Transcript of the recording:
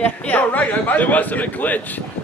No, right. There wasn't a glitch.